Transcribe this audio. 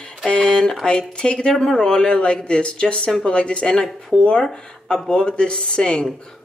And I take the Dermaroller like this, just simple like this, and I pour above the sink.